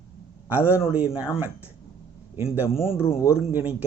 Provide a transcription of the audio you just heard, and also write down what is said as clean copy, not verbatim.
அதனுடைய நிஅமத், இந்த மூன்றும் ஒருங்கிணைக்க.